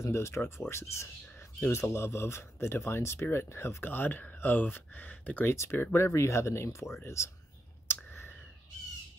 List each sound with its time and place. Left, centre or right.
0.0 s speech: left
7.9 s clicking: left